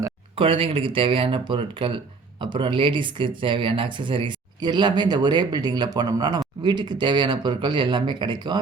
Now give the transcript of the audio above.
குழந்தைங்களுக்கு தேவையான பொருட்கள், அப்புறம் லேடிஸ்க்கு தேவையான அக்சசரிஸ் எல்லாமே இந்த ஒரே பில்டிங்கில் போனோம்னா நம்ம வீட்டுக்கு தேவையான பொருட்கள் எல்லாமே கிடைக்கும்.